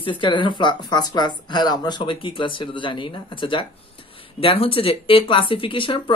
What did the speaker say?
BCS ক্যাডারের first class, আর আমরা সবাই কি ক্লাস সেটা তো জানি না। আচ্ছা যাক, দেন হচ্ছে যে এ ক্লাসিফিকেশন।